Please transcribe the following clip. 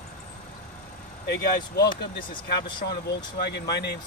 Hey guys, welcome. This is Capistrano Volkswagen. My name's